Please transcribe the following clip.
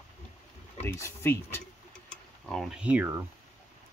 These feet on here.